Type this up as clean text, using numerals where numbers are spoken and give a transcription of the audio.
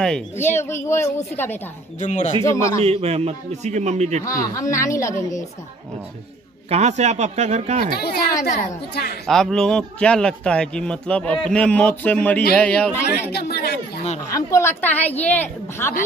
है। ये वो उसी का बेटा है जो मरा। इसी की मम्मी, इसी की मम्मी डेट की है। हम नानी लगेंगे इसका। अच्छा। कहाँ से आप, आपका घर कहाँ है? है मेरा घर। आप लोगों को क्या लगता है कि मतलब अपने मौत से मरी है या उसको? हमको लगता है ये भाभी।